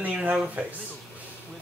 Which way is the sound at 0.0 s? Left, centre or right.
Right.